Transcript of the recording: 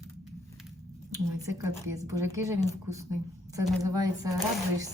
Ой, це капець. Боже, який же він вкусний. Це називається радуєшся.